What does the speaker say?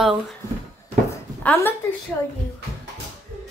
I'm about to show you.